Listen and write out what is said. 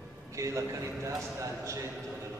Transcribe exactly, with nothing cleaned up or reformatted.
Che la carità sta al centro dello